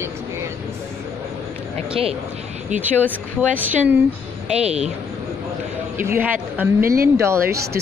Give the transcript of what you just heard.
Experience. Okay, you chose question A. If you had $1 million to